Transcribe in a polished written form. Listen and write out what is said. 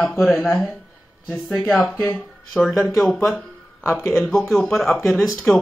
आपको रहना है, जिससे कि आपके शोल्डर के ऊपर, आपके एल्बो के ऊपर, आपके रिस्ट के ऊपर।